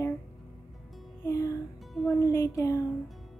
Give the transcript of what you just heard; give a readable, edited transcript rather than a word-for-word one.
Yeah, you want to lay down.